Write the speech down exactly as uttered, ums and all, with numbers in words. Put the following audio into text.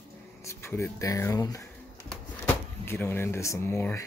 Let's put it down. Get on into some more.